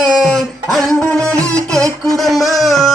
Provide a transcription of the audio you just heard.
அன்பு மொழி கேக்குதம்மா.